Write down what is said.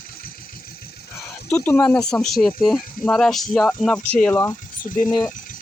Тут у мене самшити. Нарешті я навчила сюди не.